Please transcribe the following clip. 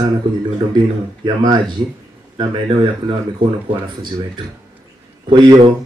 Sana kwenye miundombinu ya maji na maeneo ya kunawa mikono kwa wanafunzi wetu. Kwa hiyo.